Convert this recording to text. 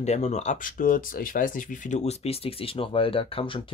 Der immer nur abstürzt. Ich weiß nicht, wie viele USB-Sticks ich noch, weil da kam schon